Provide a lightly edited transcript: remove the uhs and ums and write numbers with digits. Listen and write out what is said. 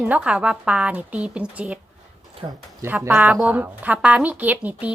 เนาะค่ะว่าปลานี่ตีเป็นเจ็ด ครับ ถ้าปลาบ่ถ้าปลามีเกล็ดนี่ตี